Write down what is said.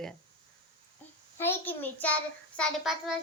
आहे की मी 4, 5:30.